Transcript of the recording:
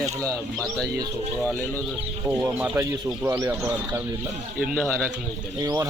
પેલા માતાજીએ છોકરો આલેલો છે. ઓ માતાજી છોકરો આલે આપણે હરખાને એટલે ને. એમને હરખ નહીં કર્યો. એ.